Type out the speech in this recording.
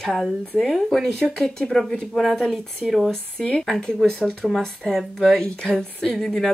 Calze con i fiocchetti proprio tipo natalizi rossi. Anche questo altro must have, i calzini di Natale.